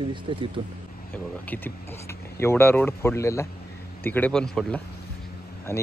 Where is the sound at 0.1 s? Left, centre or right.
Centre.